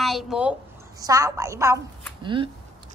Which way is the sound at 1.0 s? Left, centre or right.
Centre.